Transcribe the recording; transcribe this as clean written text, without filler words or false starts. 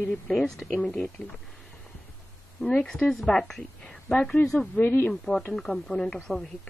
Replaced immediately. Next is battery. Battery is a very important component of a vehicle.